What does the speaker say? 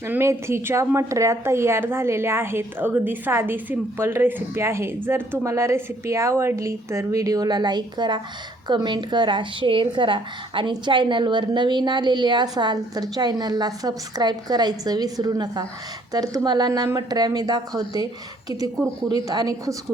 मेथीच्या मटऱ्या तयार झालेल्या आहेत. अगदी साधी सिंपल रेसिपी आहे. जर तुम्हाला रेसिपी आवडली तर व्हिडिओला लाईक करा, कमेंट करा, शेअर करा आणि चॅनलवर नवीन आलेले असाल तर चॅनलला सबस्क्राईब करायचं विसरू नका. तर तुम्हाला ना मटऱ्या मी दाखवते किती कुरकुरीत आणि खुसखुशीत.